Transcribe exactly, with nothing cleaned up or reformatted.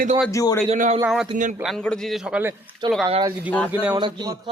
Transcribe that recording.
তোমার জীবন, এই জন্য ভাবলাম আমরা তিনজন প্ল্যান করেছি যে সকালে চলো কাকার আজকে জীবন কিনে আমরা কি।